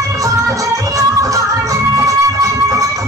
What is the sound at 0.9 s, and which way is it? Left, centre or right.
Music, right.